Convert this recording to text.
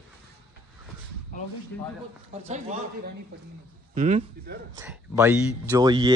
भाई जो ये।